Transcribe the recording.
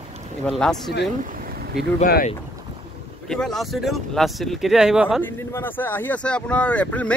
এইবাৰ last schedule Vidur ভাই। Last schedule. Last schedule কেতিয়া আহিব এখন? 3 দিনমান আছে, আহি আছে আপোনাৰ এপ্ৰিল মে।